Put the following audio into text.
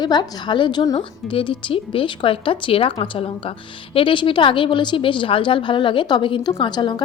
এবার ঝালের জন্য দিয়ে দিচ্ছি বেশ কয়েকটা চেরা কাঁচা লঙ্কা। এই রেসিপিটা আগেই বলেছি বেশ ঝাল ঝাল ভালো লাগে, তবে কিন্তু কাঁচা লঙ্কা।